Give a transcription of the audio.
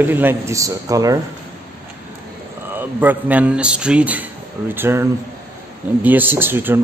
Really like this color. Burgman Street return, BS6 return.